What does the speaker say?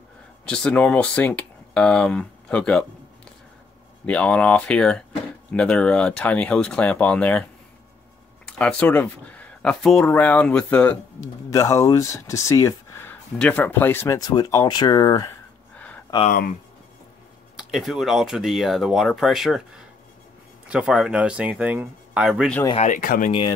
Just a normal sink hookup. The on-off here. Another tiny hose clamp on there. I fooled around with the hose to see if different placements would alter, if it would alter the water pressure. So far I haven't noticed anything. I originally had it coming in.